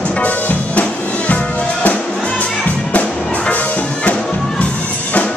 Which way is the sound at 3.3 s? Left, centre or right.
Left.